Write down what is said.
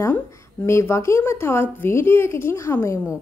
මේ වගේම තවත් වීඩියෝ එකකින් හමු වෙමු.